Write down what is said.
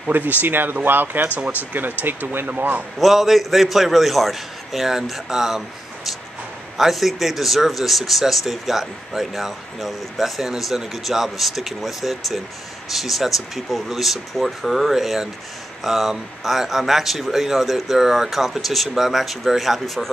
What have you seen out of the Wildcats, and what's it going to take to win tomorrow? Well, they play really hard, and I think they deserve the success they've gotten right now. You know, Bethann has done a good job of sticking with it, and she's had some people really support her, and I'm actually, you know, there are competition, but I'm actually very happy for her.